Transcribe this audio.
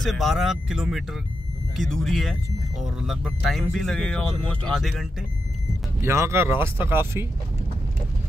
से 12 किलोमीटर की दूरी है और लगभग टाइम भी लगेगा ऑलमोस्ट आधे घंटे। यहाँ का रास्ता काफ़ी।